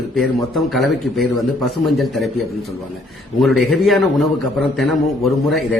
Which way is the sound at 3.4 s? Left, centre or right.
Centre.